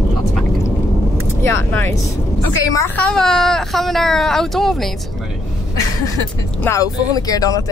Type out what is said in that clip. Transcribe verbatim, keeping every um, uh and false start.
Plat maken. Ja, nice. Oké, maar gaan we, gaan we naar Oude Tong of niet? Nee. Nou, volgende keer dan.